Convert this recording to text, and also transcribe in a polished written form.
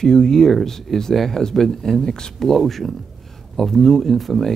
Few years is there has been an explosion of new information.